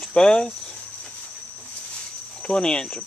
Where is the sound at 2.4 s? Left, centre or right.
Centre.